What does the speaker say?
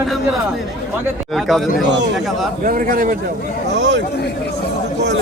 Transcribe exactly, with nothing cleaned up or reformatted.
কাজলি মাছ।